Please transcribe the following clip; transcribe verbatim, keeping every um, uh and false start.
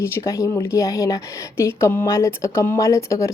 ही जी काही मुलगी आहे ना, ती कम्मालच कम्मालच.